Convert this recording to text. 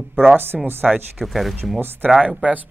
O próximo site que eu quero te mostrar, eu peço